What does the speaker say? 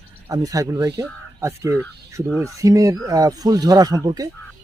আমি সাইফুল ভাইকে আজকে শুধু সিমের ফুল ঝরা সম্পর্কে।